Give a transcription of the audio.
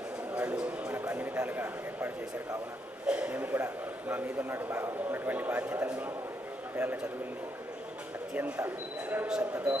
వాళ్ళు మనకు అన్ని విధాలుగా ఏర్పాటు చేశారు. కావున మేము కూడా మా మీద ఉన్నటువంటి బాధ్యతల్ని, పిల్లల చదువుల్ని అత్యంత శ్రద్ధతో.